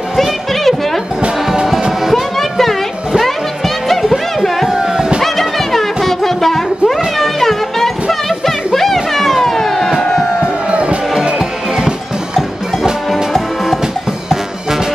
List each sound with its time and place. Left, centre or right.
0.1 s music: centre
2.0 s music: centre
2.3 s music: centre
5.2 s music: centre
10.7 s music: right
11.3 s music: centre
13.1 s music: centre